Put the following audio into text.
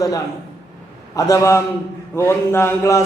മുതലാണ്. അഥവാ ഒന്നാം ക്ലാസ്.